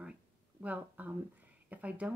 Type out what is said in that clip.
All right. Well, if I don't.